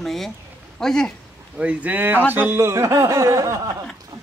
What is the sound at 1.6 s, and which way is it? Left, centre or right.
A man's voice, centre.